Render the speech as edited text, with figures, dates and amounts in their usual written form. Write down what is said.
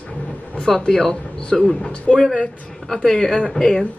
För att det gör så ont. Och jag vet att det är